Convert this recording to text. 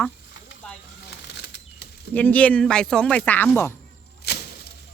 เย็นๆบ่าย 2บ่าย 3บ่